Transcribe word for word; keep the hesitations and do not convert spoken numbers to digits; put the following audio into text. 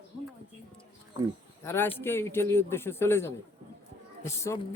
তারা আজকে ইটালির উদ্দেশ্যে চলে যাবে। চব্বিশ।